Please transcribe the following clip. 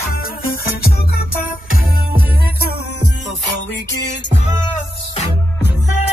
Talk about where we're going before we get lost.